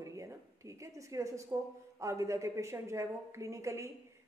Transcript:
रही है ना, ठीक है, जिसकी वजह से उसको आगे जाके पेशेंट जो है वो क्लिनिकली।